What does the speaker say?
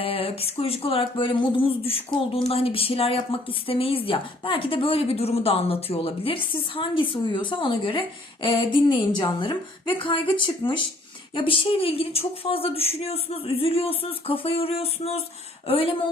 Psikolojik olarak böyle modumuz düşük olduğunda hani bir şeyler yapmak istemeyiz ya. Belki de böyle bir durumu da anlatıyor olabilir. Siz hangisi uyuyorsa ona göre dinleyin canlarım. Ve kaygı çıkmış. Ya bir şeyle ilgili çok fazla düşünüyorsunuz, üzülüyorsunuz, kafa yoruyorsunuz. Öyle mi?